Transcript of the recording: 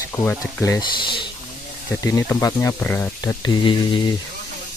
Gua Jegles. Jadi ini tempatnya berada di